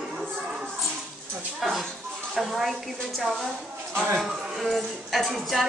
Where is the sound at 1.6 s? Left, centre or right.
Centre.